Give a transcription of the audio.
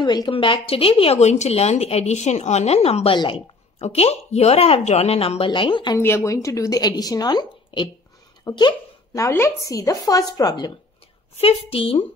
Welcome back. Today we are going to learn the addition on a number line. Okay, here I have drawn a number line and we are going to do the addition on it. Okay, now let's see the first problem. 15